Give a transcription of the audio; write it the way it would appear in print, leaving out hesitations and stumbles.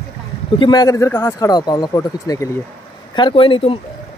क्योंकि मैं अगर इधर कहाँ से खड़ा हो पाऊँगा फ़ोटो खींचने के लिए। खैर कोई नहीं, तुम।